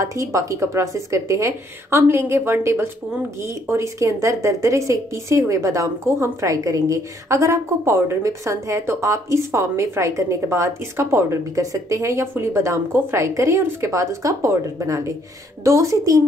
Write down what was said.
ही बाकी का प्रोसेस करते हैं। हम लेंगे 1 टेबलस्पून घी और इसके अंदर दरदरे से पीसे हुए बादाम को हम फ्राई करेंगे। अगर आपको पाउडर में पसंद है तो आप इस फॉर्म में फ्राई करने के बाद इसका पाउडर भी कर सकते हैं या फुली बादाम को फ्राई करें और उसके बाद उसका पाउडर बना लें। 2 से 3